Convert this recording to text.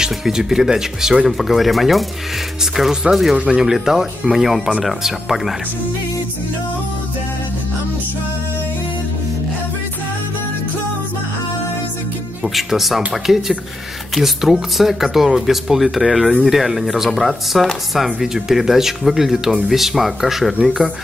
Видеопередатчиков. Сегодня мы поговорим о нем. Скажу сразу, я уже на нем летал, мне он понравился. Погнали! В общем-то, сам пакетик, инструкция, которую без пол-литра нереально не разобраться. Сам видеопередатчик, выглядит он весьма кошерненько.